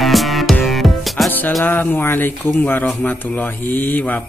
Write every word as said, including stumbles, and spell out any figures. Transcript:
Assalamualaikum warahmatullahi wabarakatuh.